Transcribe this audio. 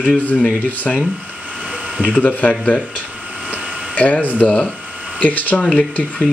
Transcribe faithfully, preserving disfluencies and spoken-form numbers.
Introduce the negative sign due to the fact that as the external electric field